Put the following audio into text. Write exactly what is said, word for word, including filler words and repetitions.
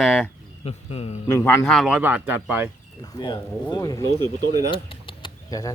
อื้อหือ หนึ่งพันห้าร้อยบาทจัดไป เนี่ยหนังสือหนังสือบนโต๊ะเลยนะ เดี๋ยวนะ